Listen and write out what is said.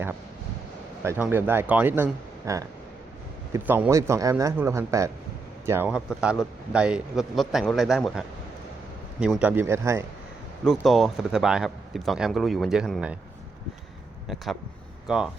ครับ ใส่ช่องเดิมได้กอนิดนึง 12 โวลต์12 แอมป์นะลูกละ1,800แจ๋วครับ สตาร์ทรถไดรถแต่งรถอะไรได้หมดฮะ มีวงจร BMS ให้ ลูกโตสบายๆครับ 12 แอมป์ก็รู้อยู่มันเยอะขนาดไหนนะครับ ก็